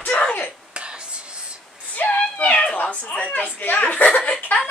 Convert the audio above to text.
Dang it! What boss is that this game?